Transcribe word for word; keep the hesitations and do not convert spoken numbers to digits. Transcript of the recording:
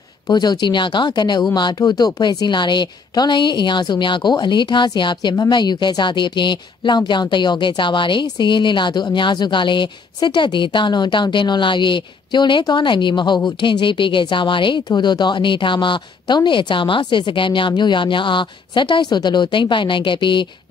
ဗိုလ်ချုပ်ကြီးများက ကနဦးမှာ ထို့သို့ဖွဲ့စည်းလာတဲ့ တော်လှန်ရေးအင်အားစုများကို အလေးထားစရာအဖြစ် မမှတ်ယူခဲ့ကြသည့်အပြင် လောင်ပြောင်တရော်ခဲ့ကြပါတယ်။ စစ်ရေးလေ့လာသူအများစုကလည်း စစ်တပ်သည် တာလွန်တောင့်တင်းလွန်လာ၍ ပြိုလဲသွားနိုင်မည်မဟုတ်ဟု ထင်ကြေးပေးခဲ့ကြပါတယ်။ ထို့သောအနေအထားမှာ သုံးနှစ်အကြာမှာ စစ်စခန်းများ မြို့ရွာများအား ဇက်တိုက်ဆိုသလို သိမ်းပိုက်နိုင်ခဲ့ပြီး